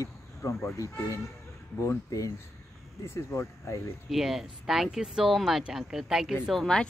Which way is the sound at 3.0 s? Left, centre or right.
Left.